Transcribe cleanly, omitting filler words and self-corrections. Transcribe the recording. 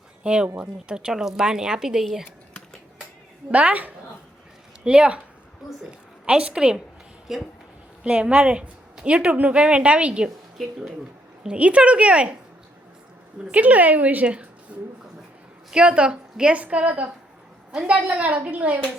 હે મમ્મી, તો ચલો બાને આપી દઈએ. બા, લ્યો આઈસ્ક્રીમ. કેમ? લે, મારે યુટ્યુબનું પેમેન્ટ આવી ગયું. કેટલું આવ્યું? એટલે એ થોડું કહેવાય. કેટલું આવ્યું છે? હું ખબર. કયો તો, ગેસ કરો તો, અંદાજ લગાડો, કેટલું આવ્યું?